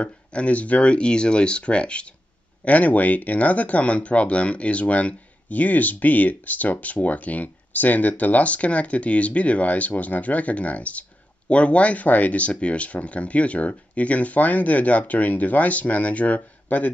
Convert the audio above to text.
And is very easily scratched. Anyway, another common problem is when USB stops working, saying that the last connected USB device was not recognized, or Wi-Fi disappears from computer. You can find the adapter in Device Manager, but it